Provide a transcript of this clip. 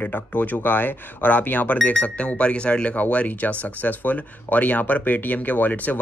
Deduct हो चुका है। और आप यहाँ पर देख सकते हैं ऊपर की साइड लिखा हुआ है रिचार्ज सक्सेसफुल और यहाँ पर पेटीएम के वॉलेट से।